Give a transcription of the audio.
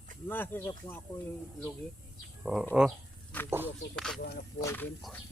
Mahirap nga ako yung lugi. Oo. Lugi ako sa paghanap buhay din.